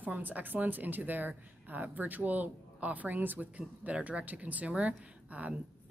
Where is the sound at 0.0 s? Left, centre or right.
Right.